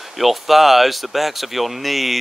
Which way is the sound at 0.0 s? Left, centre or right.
Centre.